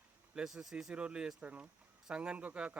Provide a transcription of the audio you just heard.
Plus CC రోడ్లు చేస్తాను. సంఘానికి ఒక.